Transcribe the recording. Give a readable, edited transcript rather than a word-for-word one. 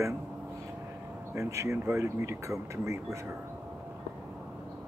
And she invited me to come to meet with her.